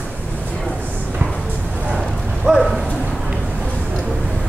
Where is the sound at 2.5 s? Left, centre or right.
Centre.